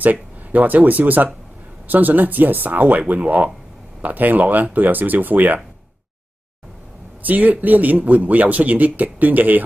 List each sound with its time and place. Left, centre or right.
0.0 s speech: right
7.2 s speech: right